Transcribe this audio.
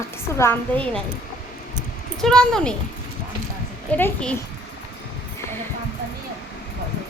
কিছু রান্ধেই নাই, কিছু রান্ধনি। এটা কি?